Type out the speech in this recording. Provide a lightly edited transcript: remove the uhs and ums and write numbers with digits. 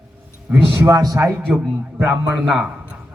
વિશ્વાસ આવી ગયો બ્રાહ્મણના.